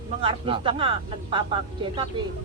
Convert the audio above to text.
Mga artista nga, nagpapa-check up eh.